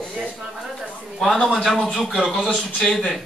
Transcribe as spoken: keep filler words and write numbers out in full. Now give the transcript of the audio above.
Quando mangiamo zucchero cosa succede?